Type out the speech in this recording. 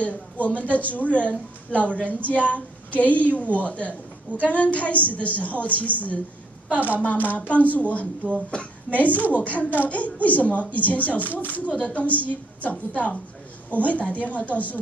我们的族人老人家给予我的。我刚刚开始的时候，其实爸爸妈妈帮助我很多。每一次我看到，哎，为什么以前小时候吃过的东西找不到，我会打电话告诉。